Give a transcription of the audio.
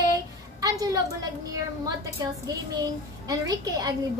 Angelo Bulagnir, Montekels Gaming, Enrique.